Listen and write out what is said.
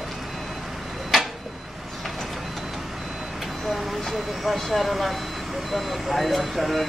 Sonra şeydir, başarılar. Kurban olurum. Hayırlı başarılar.